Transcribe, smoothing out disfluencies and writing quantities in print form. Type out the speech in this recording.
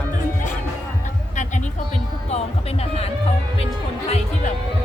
ตื่นเต้น อันนี้เขาเป็นผู้กองเขาเป็นทหารเขาเป็นคนไทยที่แบบ